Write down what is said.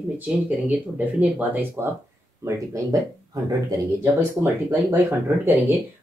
में चेंज करेंगे तो डेफिनेट बात है इसको आप मल्टीप्लाइंग बाय 100 करेंगे। जब इसको मल्टीप्लाइंग बाय 100 करेंगे।